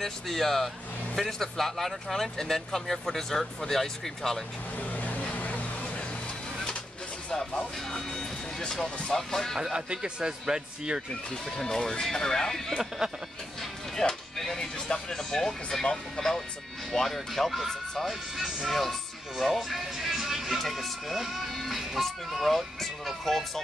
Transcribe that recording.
Finish the flatliner challenge and then come here for dessert for the ice cream challenge. This is mouth. You just go on the soft part. I think it says red sea urchin 3 for $10. Cut around. Yeah, and then you just dump it in a bowl because the mouth will come out with some water and kelp that's inside. And you'll see the roe. You take a spoon and you spoon the roe. It's a little cold salt.